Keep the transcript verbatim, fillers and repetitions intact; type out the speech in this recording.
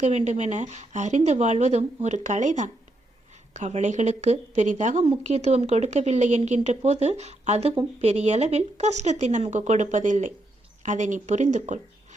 வேண்டும் என அறிந்து வாழ்வதும் ஒரு கலைதான். கவலைகளுக்கு பெரிதாக முக்கியத்துவம் கொடுக்கவில்லை என்கின்ற போது அதுவும் பெரிய அளவில் கஷ்டத்தை நமக்கு கொடுப்பதில்லை. அதை நீ புரிந்து கொள்.